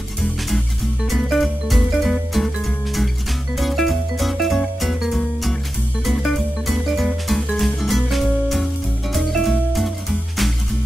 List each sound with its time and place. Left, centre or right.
1.0 s music: centre